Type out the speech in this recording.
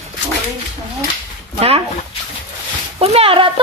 Ha? Uy, may ara to.